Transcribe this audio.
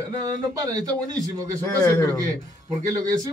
No, no, no paran, está buenísimo que eso pase porque es lo que decimos.